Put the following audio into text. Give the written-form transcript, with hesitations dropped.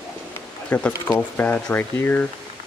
Got the Gulf badge right here.